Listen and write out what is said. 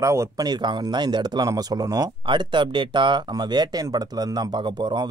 Work பண்ணியிருக்காங்கன்னு தான் இந்த இடத்துல நம்ம சொல்லணும். அடுத்த அப்டேட்டாக நம்ம வேட்டையன் படத்துல இருந்து தான் பார்க்க போகிறோம்.